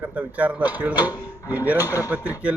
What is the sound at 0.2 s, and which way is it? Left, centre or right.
Speech, right.